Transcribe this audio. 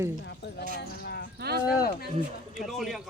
เออ ยูโรเลี้ยง